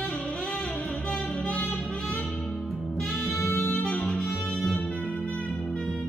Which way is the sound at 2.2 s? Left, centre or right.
Centre.